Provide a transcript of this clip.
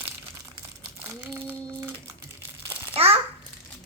2.